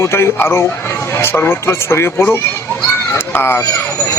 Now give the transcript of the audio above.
ওটাই আরও সর্বত্র ছড়িয়ে পড়ুক। আর।